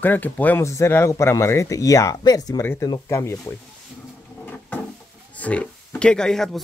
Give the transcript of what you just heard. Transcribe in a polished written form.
Creo que podemos hacer algo para Margarita y a ver si Margarita no cambia, pues. Sí. ¿Qué galleta, pues?